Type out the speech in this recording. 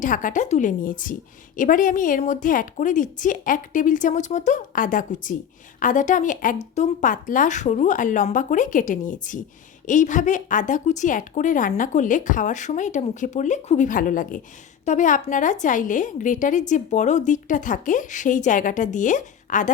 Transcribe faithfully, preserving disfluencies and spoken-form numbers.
ঢাকাটা তুলে নিয়েছি। এবারে আমি এর মধ্যে অ্যাড করে দিচ্ছি এক টেবিল চামচ মতো আদা কুচি। আদাটা আমি একদম পাতলা, সরু আর লম্বা করে কেটে নিয়েছি। এইভাবে আদা কুচি অ্যাড করে রান্না করলে খাওয়ার সময় এটা মুখে পড়লে খুবই ভালো লাগে। তবে আপনারা চাইলে গ্রেটারের যে বড় দিকটা থাকে সেই জায়গাটা দিয়ে আদা।